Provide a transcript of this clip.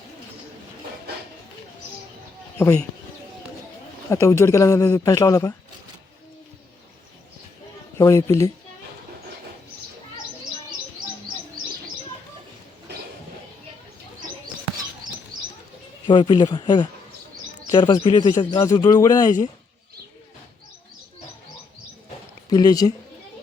हे बाई, आता उजेड केला, फ्लॅश लावला पा. हे बाई पिल्ले. हे बाई पिल्ले पा, हे का चार पाच पिल्ले त्याच्यात. अजून डोळे उघडे नाही याचे पिल्लेचे.